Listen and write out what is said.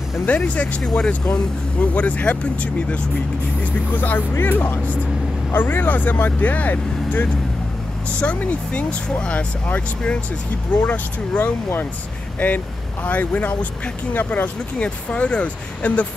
And that is actually what has happened to me this week, is because I realized that my dad did so many things for us, our experiences. He brought us to Rome once, and when I was packing up and I was looking at photos, and the